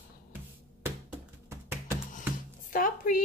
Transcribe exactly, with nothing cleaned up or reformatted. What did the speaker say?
So pretty.